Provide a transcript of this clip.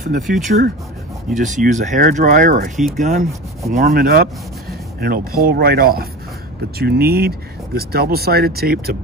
In the future, you just use a hair dryer or a heat gun, warm it up, and it'll pull right off. But you need this double-sided tape to